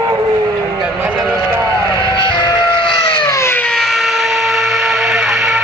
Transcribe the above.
Aunque el massa no està.